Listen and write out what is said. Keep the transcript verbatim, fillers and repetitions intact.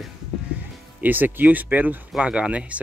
Esse aqui eu espero largar, né? Esse